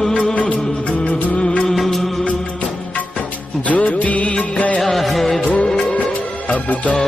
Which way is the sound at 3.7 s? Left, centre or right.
Left.